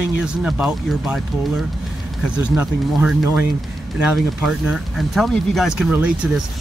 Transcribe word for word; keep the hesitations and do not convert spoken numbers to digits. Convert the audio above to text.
Isn't about your bipolar, because there's nothing more annoying than having a partner. And tell me if you guys can relate to this.